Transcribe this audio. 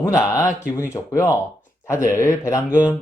너무나 기분이 좋고요. 다들 배당금